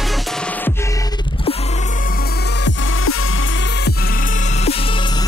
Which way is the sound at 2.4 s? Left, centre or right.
Left.